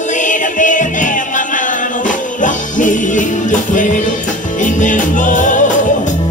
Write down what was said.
Little bit of my mama rock me in the cradle in the morning.